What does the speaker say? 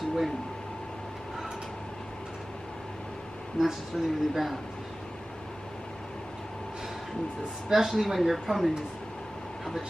To win. And that's just really, really bad. Especially when your opponent have a